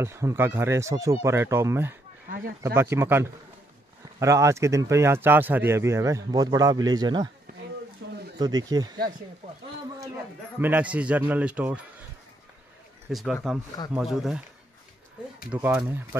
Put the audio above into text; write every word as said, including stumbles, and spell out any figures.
उनका घर है सबसे ऊपर है टॉप में। तो बाकी मकान और आज के दिन पे यहाँ चार शादी अभी है भाई, बहुत बड़ा विलेज है ना। तो देखिए मीनाक्षी जनरल स्टोर इस वक्त हम मौजूद है, दुकान है।